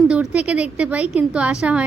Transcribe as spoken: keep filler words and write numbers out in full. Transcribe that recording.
দূর থেকে দেখতে পাই, কিন্তু আসা হয়।